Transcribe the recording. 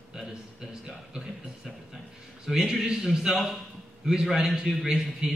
That is God. Okay, that's a separate thing. So he introduces himself, who he's writing to, grace and peace.